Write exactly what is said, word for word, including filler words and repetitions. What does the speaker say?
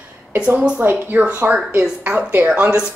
It's almost like your heart is out there on display.